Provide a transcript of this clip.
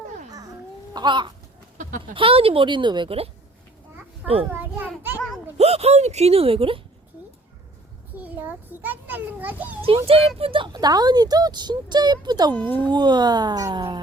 아, 하은이 머리는 왜 그래? 어. 머리 안 빼는 거지. 하은이 귀는 왜 그래? 귀가 떨는 거지. 진짜 예쁘다. 나은이도 진짜 예쁘다. 우와.